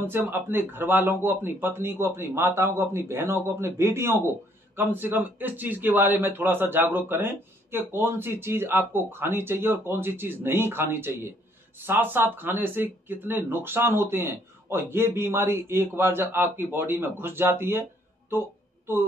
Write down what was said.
से कम अपने घर वालों को, अपनी पत्नी को, अपनी माताओं को, अपनी बहनों को, अपने बेटियों को कम से कम इस चीज के बारे में थोड़ा सा जागरूक करें कि कौन सी चीज आपको खानी चाहिए और कौन सी चीज नहीं खानी चाहिए। साथ साथ खाने से कितने नुकसान होते हैं। और ये बीमारी एक बार जब आपकी बॉडी में घुस जाती है तो।